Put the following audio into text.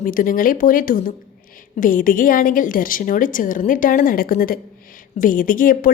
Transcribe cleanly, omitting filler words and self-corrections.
മിഥുനങ്ങളെ പോലെ തോന്നും. വേദികയാണെങ്കിൽ ദർശനോട് ചേർന്നിട്ടാണ് നടക്കുന്നത്. വേദിക എപ്പോൾ